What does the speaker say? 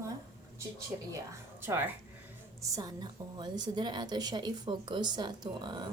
Chichirya. Char. Sana all. So, dire ato siya i-focus sa ato ang.